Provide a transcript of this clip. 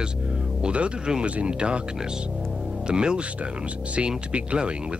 Although the room was in darkness, the millstones seemed to be glowing with